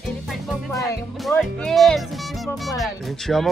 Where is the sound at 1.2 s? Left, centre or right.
Centre.